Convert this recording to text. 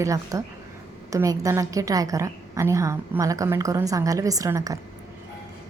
लागतं. तुम्ही एकदा नक्की ट्राय करा आणि हां, मला कमेंट करून सांगायला विसरू नका.